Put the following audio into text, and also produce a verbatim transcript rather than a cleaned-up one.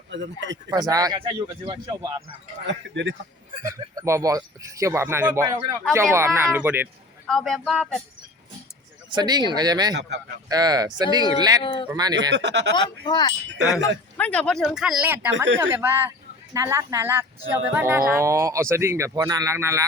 ภาษา การใช้อยู่กับที่ว่าเขี้ยวบ่อาบน้ำ เดี๋ยวเดี๋ยว บ่บ่เขี้ยวบ่อาบน้ำหรือบ่เขี้ยวบ่อาบน้ำหรือบ่เด็ด เอาแบบว่าแบบ สดิ้งเข้าใจไหม ครับครับครับ เออสดิ้งแรดประมาณนี้ไหม เพราะเพราะมันก็บ่ถึงขั้นแรดแต่มันก็แบบว่าน่ารักน่ารักเคียวแบบว่าน่ารัก อ๋อเอาสดิ้งแบบพอน่ารักน่ารัก